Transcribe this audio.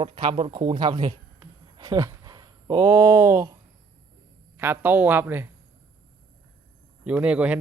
รถค้ำรถคูณครับนี่ โอ้ คาโต้ครับนี่ อยู่นี่ก็เห็น